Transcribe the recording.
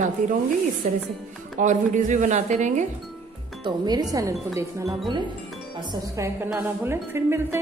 बनाती रहूँगी इस तरह से, और वीडियोस भी बनाते रहेंगे। तो मेरे चैनल को देखना ना भूलें और सब्सक्राइब करना ना भूलें। फिर मिलते हैं।